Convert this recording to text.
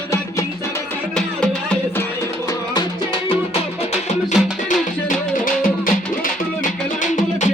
దక్కించగ సర్కారు వారి సాయము. చేయూత పథకం శక్తినిచ్చెను. వృద్ధులు వికలాంగుల.